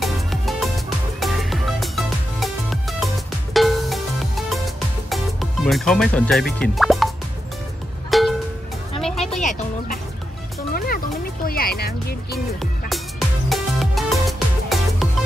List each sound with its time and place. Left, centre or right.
0.0 s music: centre
8.1 s music: centre
9.4 s music: left
11.4 s music: left
13.5 s music: centre